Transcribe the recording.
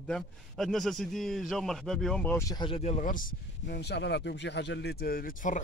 خدام. هاد الناس اسيدي جاو مرحبا بهم، بغاو شي حاجة ديال الغرس، ان شاء الله نعطيهم شي حاجة اللي تفرح.